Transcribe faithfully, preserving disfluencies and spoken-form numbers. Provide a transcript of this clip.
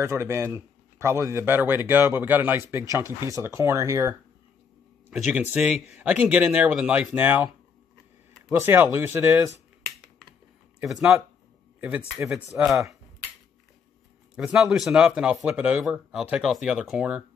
Would have been probably the better way to go, but we got a nice big chunky piece of the corner here. As you can see, I can get in there with a knife now. We'll see how loose it is. If it's not, if it's, if it's, uh, if it's not loose enough, then I'll flip it over. I'll take off the other corner.